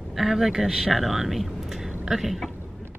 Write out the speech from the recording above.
I have like a shadow on me. Okay.